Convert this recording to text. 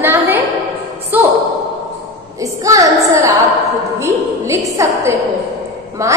है। सो इसका आंसर आप खुद ही लिख सकते हो।